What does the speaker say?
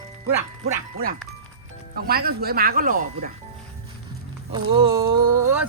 พูดอ่ะพูดอ่ะพูดอ่ะ ดอกไม้ก็สวยหมาก็หล่อพูดอ่ะ โอ้โห